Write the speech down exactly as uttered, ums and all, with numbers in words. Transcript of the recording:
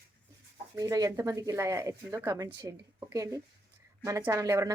మీలో ఎంతమందికి ఇలా అవుతుందో కమెంట్ చేయండి. ఓకే అండి, మన ఛానల్ ఎవరైనా.